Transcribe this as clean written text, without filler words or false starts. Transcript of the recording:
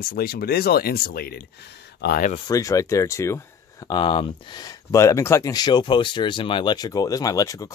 Insulation, but it is all insulated. I have a fridge right there too. But I've been collecting show posters in my electrical. There's my electrical.